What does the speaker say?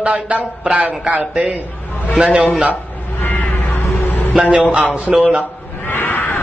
ដោយដឹងប្រើមិនកើតទេណាញោមណាណាញោមអង្គស្នួលណា។